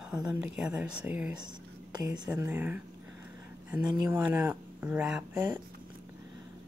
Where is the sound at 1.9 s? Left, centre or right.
Centre.